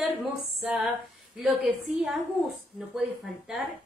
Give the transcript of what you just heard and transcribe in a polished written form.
Hermosa. Lo que sí, Agus, no puede faltar.